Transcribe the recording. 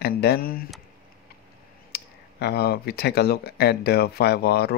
And then we take a look at the firewall.